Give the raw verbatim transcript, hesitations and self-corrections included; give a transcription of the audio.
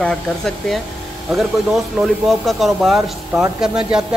Start कर सकते हैं। अगर कोई दोस्त लॉलीपॉप का कारोबार स्टार्ट करना चाहता है।